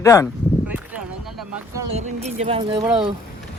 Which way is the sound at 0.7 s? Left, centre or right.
Centre.